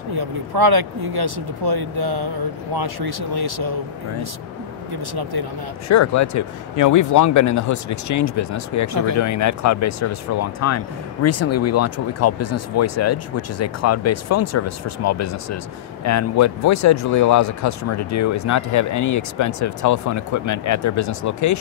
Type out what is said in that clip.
You have a new product you guys have deployed or launched recently, so just give us an update on that. Sure, glad to. You know, we've long been in the hosted exchange business. We actually were doing that cloud-based service for a long time. Recently, we launched what we call Business VoiceEdge, which is a cloud-based phone service for small businesses. And what VoiceEdge really allows a customer to do is not to have any expensive telephone equipment at their business location.